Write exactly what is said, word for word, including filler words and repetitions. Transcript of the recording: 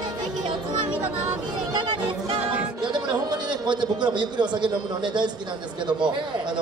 ぜひおつまみと生ビールいかがですか。いやでもね、ほんまにね、こうやって僕らもゆっくりお酒飲むのね大好きなんですけども、あの。